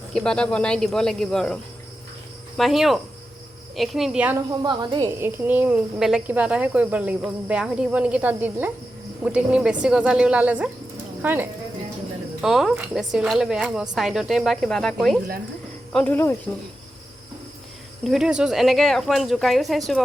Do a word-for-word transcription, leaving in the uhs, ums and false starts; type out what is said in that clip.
কিবা এটা বনাই দিব লাগিব আৰু। মাহীও, এইখিনি দিয়া নহ'ব আকৌ দেই, এইখিনি বেলেগ কিবা এটাহে কৰিব লাগিব। বেয়া হৈ থাকিব নেকি তাত দি দিলে, গোটেইখিনি বেছি গজালি ওলালে যে, হয়নে? অঁ, বেছি ওলালে বেয়া হ'ব। ছাইডতে বা কিবা এটা কৰি। অঁ, ধুলোঁ, সেইখিনি ধুই থৈছোঁ। এনেকৈ অকণমান জোকাৰিও চাইছোঁ বাৰু।